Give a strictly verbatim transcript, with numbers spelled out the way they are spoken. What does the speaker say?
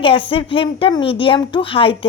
গ্যাসের ফ্লেমটা medium to হাইতে।